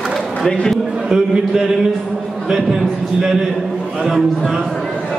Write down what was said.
Vekil örgütlerimiz ve temsilcileri aramızda.